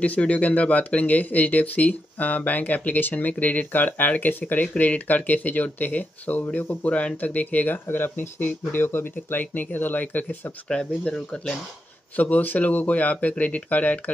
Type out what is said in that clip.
इस वीडियो के अंदर बात करेंगे HDFC bank application में credit card add कैसे करें, क्रेडिट कार्ड कैसे जोड़ते हैं। सो वीडियो को पूरा एंड तक देखिएगा। अगर आपने इस वीडियो को अभी तक लाइक नहीं किया तो लाइक करके सब्सक्राइब भी ज़रूर कर लेना। सो बहुत से लोगों को यहाँ पे credit card add